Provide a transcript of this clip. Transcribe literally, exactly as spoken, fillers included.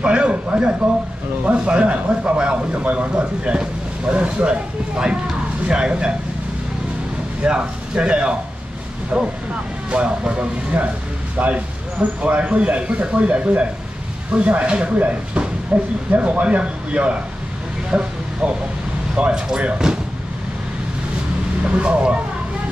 百了，我这讲，我百了，我一百万哦，我就卖完多少出来，我这出来，来，不起来，不起来，对啊，这这哦，好，卖哦，卖卖钱来，来，要过来过来，过来过来过来，过来，还是过来，还是遐五百你还贵哦啦，好，好，好，好哦，几百号啦。